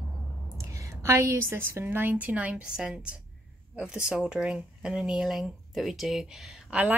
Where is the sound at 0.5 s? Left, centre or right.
Right.